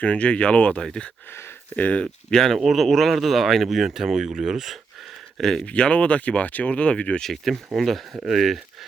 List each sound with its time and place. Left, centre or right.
0.0 s speech: left
1.3 s speech: left
1.7 s speech: left
2.3 s speech: centre
5.4 s speech: centre
5.6 s speech: left
7.2 s speech: centre